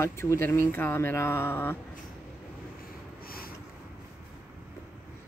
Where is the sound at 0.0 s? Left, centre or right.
Left.